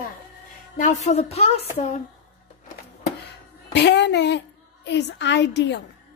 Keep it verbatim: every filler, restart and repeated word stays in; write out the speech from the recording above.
Now for the pasta, penne is ideal.